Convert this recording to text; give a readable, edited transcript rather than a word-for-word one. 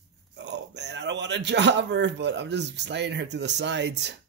Oh man, I don't want to drop her, but I'm just sliding her to the sides.